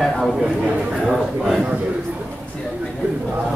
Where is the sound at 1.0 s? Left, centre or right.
Centre.